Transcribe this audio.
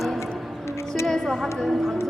실내에서 하든 방송.